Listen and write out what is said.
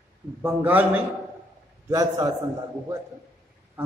बंगाल में द्वैत शासन लागू हुआ था।